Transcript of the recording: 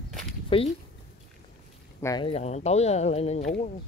Phí. Này gần tối lên ngủ.